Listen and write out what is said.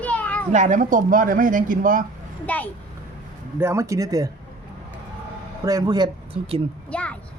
อีหล่าได้มาต้มบ่ได้มาเฮ็ดหยังกินบ่ ได้ เดี๋ยวเอามากินนี่เตะผู้ใดเป็นผู้เฮ็ดสู้กิน ยาย